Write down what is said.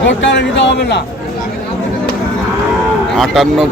নিতে হবে না। 58।